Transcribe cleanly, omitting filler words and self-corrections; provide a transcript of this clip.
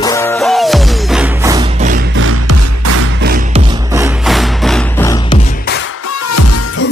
(no speech)